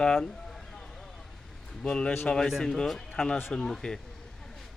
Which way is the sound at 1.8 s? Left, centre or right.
Left.